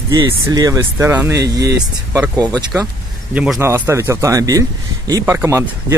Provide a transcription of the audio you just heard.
Здесь с левой стороны есть парковочка, где можно оставить автомобиль, и паркомат, где